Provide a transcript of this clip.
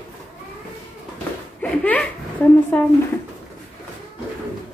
Sama-sama.